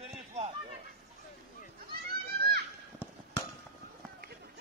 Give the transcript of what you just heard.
Бери флаг.